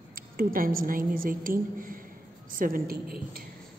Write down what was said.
2 times 9 is 18, 78.